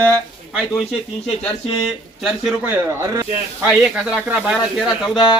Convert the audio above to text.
हाय 200, 300, 400, 400 रुपये. अरे हा 1011, 12, 13, 14.